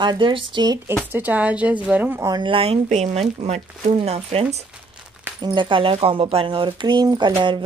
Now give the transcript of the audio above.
Other state extra charges வரும். Online payment மட்டும்தான் friends. இந்த கலர் காம்போ பாருங்கள், ஒரு க்ரீம் கலர்.